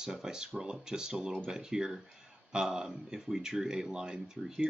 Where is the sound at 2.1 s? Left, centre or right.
Centre.